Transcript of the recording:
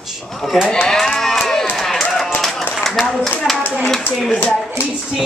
Okay? Now what's going to happen in this game is that each team